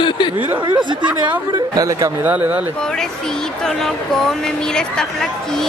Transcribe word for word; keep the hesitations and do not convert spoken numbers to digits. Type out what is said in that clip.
Mira, mira, sí tiene hambre. Dale, Cami, dale, dale. Pobrecito, no come, mira, está flaquito.